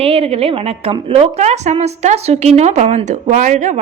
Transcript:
நேயர்களே வணக்கம். லோகா சமஸ்தா சுகினோ பவந்து. வாழ்க.